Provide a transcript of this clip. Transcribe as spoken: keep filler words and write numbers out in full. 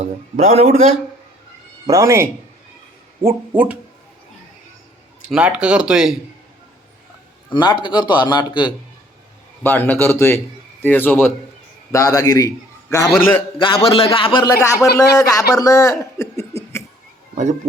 Brownie उठ का, brownie उठ उठ. नाटकं करतोय, नाटकं करतो हा, नाटकं भांडणं करतोय त्याच्यासोबत, दादागिरी. घाबरलं घाबरलं घाबरलं घाबरलं घाबरलं माझे.